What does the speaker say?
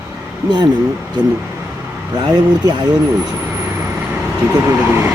ഞാനങ്ങ് ചെന്നു. പ്രായപൂർത്തി ആയോന്ന് ചോദിച്ചു. ടിക്കറ്റ് കൊടുക്കുന്നു.